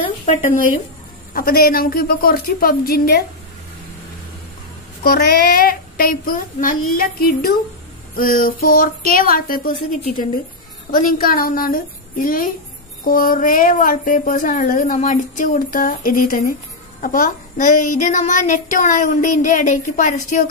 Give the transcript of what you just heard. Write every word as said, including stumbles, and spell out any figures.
പെട്ടെന്ന് വരും. അപ്പൊ ദേ നമുക്കിപ്പോ കുറച്ച് പബ്ജിന്റെ കൊറേ ടൈപ്പ് നല്ല കിഡു four K wallpapers കിട്ടിയിട്ടുണ്ട്. അപ്പൊ നിങ്ങൾക്ക് കാണാവുന്നതാണ്, ഇതിൽ കൊറേ വാൾപേപ്പേഴ്സ് ആണുള്ളത് നമ്മ അടിച്ചു കൊടുത്ത ഇതിൽ തന്നെ. അപ്പൊ ഇത് നമ്മ നെറ്റ് ഓൺ ആയതുകൊണ്ട് ഇതിന്റെ ഇടയ്ക്ക് പരസ്യമൊക്കെ.